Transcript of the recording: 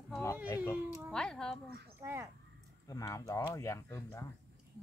Ngọt thiệt luôn. Quá là thơm luôn. Cái màu đỏ vàng ươm đó.